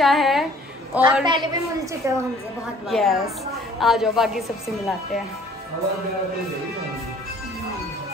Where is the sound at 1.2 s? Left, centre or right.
Centre.